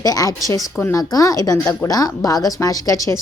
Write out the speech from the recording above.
Add చేసుకున్నాక ఇదంతా కూడా బాగా స్మాష్గా.